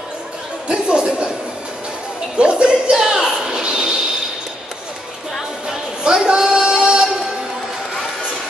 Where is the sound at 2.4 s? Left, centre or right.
Right.